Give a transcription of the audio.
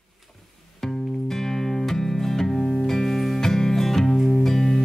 (no speech)